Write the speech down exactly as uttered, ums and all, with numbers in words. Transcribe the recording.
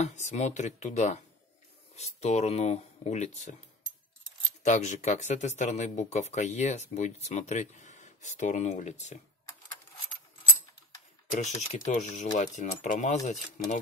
Смотрит туда, в сторону улицы. Так же, как с этой стороны буковка Е будет смотреть в сторону улицы. Крышечки тоже желательно промазать. Много.